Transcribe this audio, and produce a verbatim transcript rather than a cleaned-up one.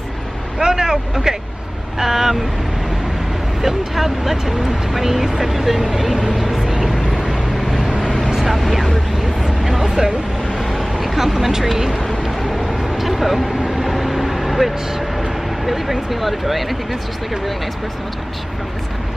Oh no, okay. Um, Filmtabletten twenty Cetirizine A D G C. Stop the allergies. And also a complimentary Tempo, which really brings me a lot of joy, and I think that's just like a really nice personal touch from this company.